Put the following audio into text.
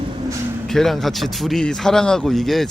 걔랑 같이 둘이 사랑하고 이게.